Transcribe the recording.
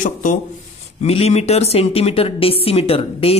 शकतो. Millimetre, centimetre, decimetre.